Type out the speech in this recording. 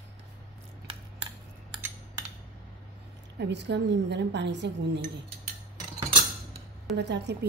अब इसको हम नीम गर्म पानी से गूंदेंगे। बताते हैं।